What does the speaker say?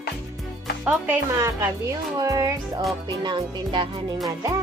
Okay mga ka-viewers, open na ang tindahan ni Madam.